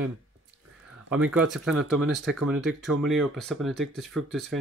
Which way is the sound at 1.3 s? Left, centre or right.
Centre.